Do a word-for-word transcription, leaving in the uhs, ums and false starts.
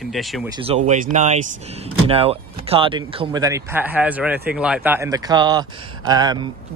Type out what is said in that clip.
Condition, which is always nice. You know, the car didn't come with any pet hairs or anything like that in the car. Um,